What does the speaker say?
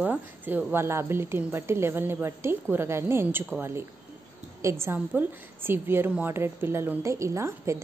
వాళ్ళ అబిలిటీని బట్టి, లెవెల్ని బట్టి కూరగాయలని ఎంచుకోవాలి. Example, severe, moderate పిల్లలు ఉంటే ఇలా పెద్ద.